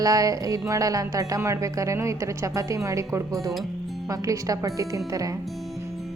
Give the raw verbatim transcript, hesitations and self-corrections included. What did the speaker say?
ಇದು ಮಾಡಲ್ಲ ಅಂತ ಹಠ ಮಾಡ್ಬೇಕಾದ್ರೂ ಈ ಥರ ಚಪಾತಿ ಮಾಡಿ ಕೊಡ್ಬೋದು, ಮಕ್ಳು ಇಷ್ಟಪಟ್ಟು ತಿಂತಾರೆ.